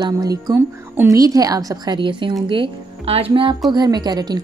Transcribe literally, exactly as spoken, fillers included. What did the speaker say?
अस्सलाम वालेकुम। उम्मीद है आप सब खैरियत से होंगे। आज मैं आपको घर में केराटिन।